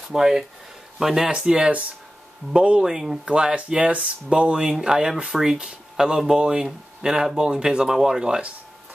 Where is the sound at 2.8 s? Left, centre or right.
Centre.